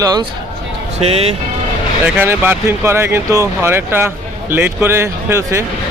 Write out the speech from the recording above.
Launch সে এখানে berthing করায় কিন্তু অনেকটা লেট করে ফেলছে।